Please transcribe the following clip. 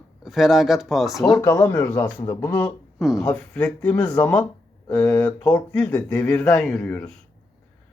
Feragat pahasına. Tork alamıyoruz aslında. Bunu hafiflettiğimiz zaman tork değil de devirden yürüyoruz.